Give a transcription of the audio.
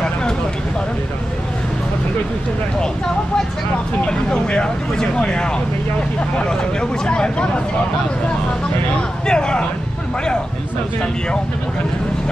你讲话啊，你袂穿我尔？我老实你袂穿我，了啊，不能买了，12哦。